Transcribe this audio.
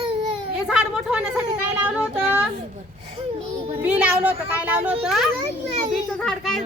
हे झाड मोठं होण्यासाठी काय लावलं होतं? बी लावलं होतं. काय लावलं होतं? बीचं झाड काय?